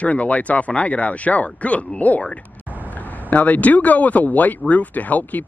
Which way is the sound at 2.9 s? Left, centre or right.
Left.